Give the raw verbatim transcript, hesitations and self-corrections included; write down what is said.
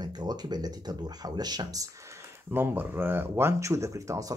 الكواكب التي تدور حول الشمس. Number one، choose the correct answer.